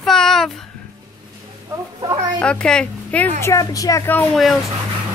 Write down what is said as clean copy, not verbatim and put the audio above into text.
Five. Oh, sorry. Okay, here's Trappin' Shack on wheels.